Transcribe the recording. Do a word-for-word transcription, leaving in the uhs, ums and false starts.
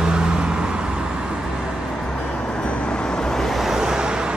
(no speech)